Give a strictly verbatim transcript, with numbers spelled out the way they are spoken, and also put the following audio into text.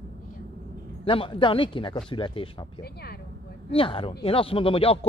Nem, de a Nikinek a születésnapja. De nyáron volt. Nyáron. Én azt mondom, hogy akkor.